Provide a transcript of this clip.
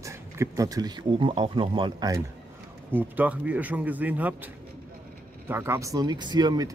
Gibt natürlich oben auch nochmal ein Hubdach, wie ihr schon gesehen habt. Da gab es noch nichts hier mit